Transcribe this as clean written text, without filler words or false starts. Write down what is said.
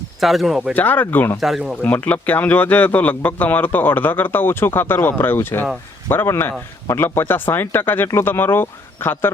4 ગુણ વાપરી. 4 જ ગુણ? 4 ગુણ વાપરી. મતલબ કે આમ જોવા જઈએ તો લગભગ તમારું તો અડધા કરતા ઓછું ખાતર વપરાયું છે. હા. બરાબર ને? હા. મતલબ 50-60% જેટલું તમારું ખાતર.